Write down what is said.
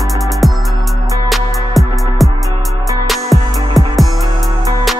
(no speech)